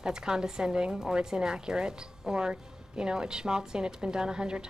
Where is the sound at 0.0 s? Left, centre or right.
Centre.